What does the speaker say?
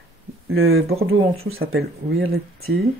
Le bordeaux en dessous s'appelle Reality.